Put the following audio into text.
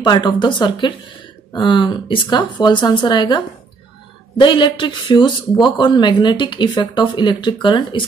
Part of the circuit, इसका false answer आएगा। The electric fuse work on magnetic effect of electric current.